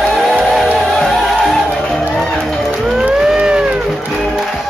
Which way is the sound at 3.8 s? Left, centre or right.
Centre.